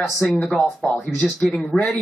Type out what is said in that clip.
The golf ball. He was just getting ready.